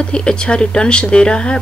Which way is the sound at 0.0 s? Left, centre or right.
Left.